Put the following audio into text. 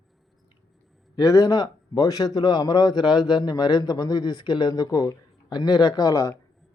ఏదైనా భవిష్యత్తులో అమరావతి రాజధానిని మరింత ముందుకు తీసుకెళ్లేందుకు అన్ని రకాల.